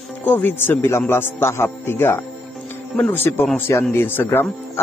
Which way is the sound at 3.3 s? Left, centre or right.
Left.